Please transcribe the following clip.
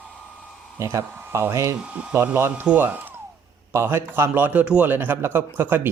เนี่ยครับเป่าให้ร้อนร้อนทั่ว เป่าให้ความร้อนทั่วๆเลยนะครับ แล้วก็ค่อยๆบีบ